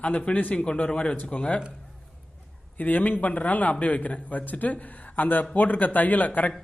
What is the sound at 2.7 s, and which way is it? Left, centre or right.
A man's voice, left.